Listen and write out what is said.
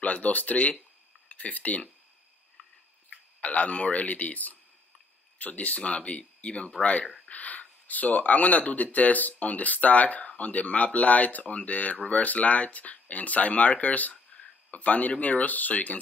Plus those three, 15. A lot more LEDs. So this is gonna be even brighter. So I'm gonna do the test on the stack, on the map light, on the reverse light, and side markers, vanity mirrors, so you can